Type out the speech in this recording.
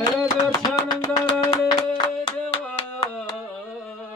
Hele dörtçanın darali.